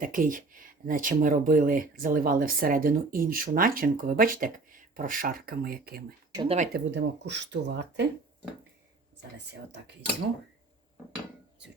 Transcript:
Такий, наче ми робили, заливали всередину іншу начинку. Ви бачите, як прошарками якими. Що, давайте будемо куштувати. Зараз я отак візьму цю.